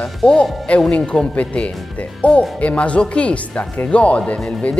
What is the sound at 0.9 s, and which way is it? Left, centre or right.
Speech, left.